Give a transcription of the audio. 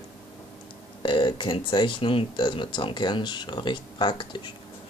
Kennzeichnung, dass man zusammenkehren, ist schon recht praktisch.